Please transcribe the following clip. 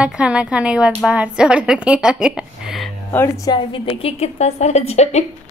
खाना खाने के बाद बाहर से ऑर्डर किया गया। और चाय भी देखिए कितना सारा चाय।